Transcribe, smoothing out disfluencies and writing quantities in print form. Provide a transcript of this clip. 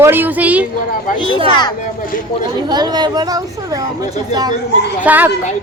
ગોળિયું છે ઈ? હલવાઈ બનાવશું ને પછી શાક. શાક.